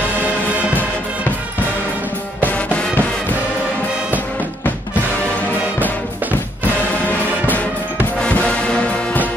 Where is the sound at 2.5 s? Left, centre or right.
Centre.